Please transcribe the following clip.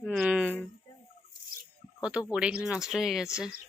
কত পড়ে এখানে নষ্ট হয়ে গেছে।